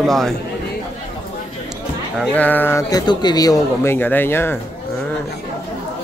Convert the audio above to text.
Rồi. Kết thúc cái video của mình ở đây nhá. Đấy.